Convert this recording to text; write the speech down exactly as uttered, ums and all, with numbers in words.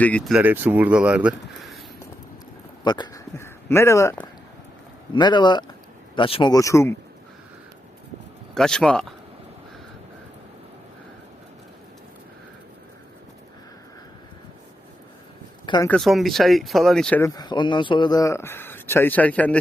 Gittiler, hepsi buradalardı. Bak. Merhaba. Merhaba. Kaçma koçum. Kaçma. Kanka son bir çay falan içelim. Ondan sonra da çay içerken de